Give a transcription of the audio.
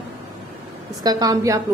इसका काम भी आप लोग।